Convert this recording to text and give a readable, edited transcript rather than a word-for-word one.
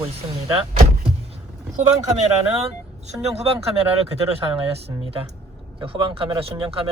있습니다. 후방 카메라는 순정 후방 카메라를 그대로 사용하였습니다. 후방 카메라, 순정 카메라.